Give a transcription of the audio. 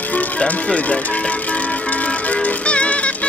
Танцуй дальше.